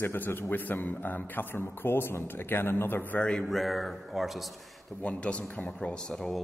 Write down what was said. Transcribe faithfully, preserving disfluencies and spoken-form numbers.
Exhibited with him um, Catherine McCausland, again another very rare artist that one doesn't come across at all.